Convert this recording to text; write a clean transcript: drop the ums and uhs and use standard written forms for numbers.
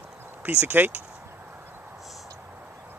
Piece of cake.